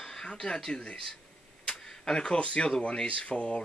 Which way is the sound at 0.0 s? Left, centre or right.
Centre.